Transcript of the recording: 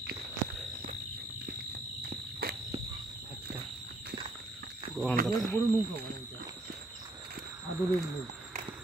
একটা পুরো অন্ধকার। বড় নৌকা বলে এটা, আদরের নৌকা।